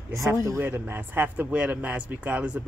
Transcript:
You have to wear the mask. Have to wear the mask regardless of.